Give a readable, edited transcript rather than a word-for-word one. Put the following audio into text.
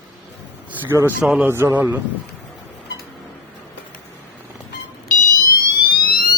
Sigara sağlığa zararlı.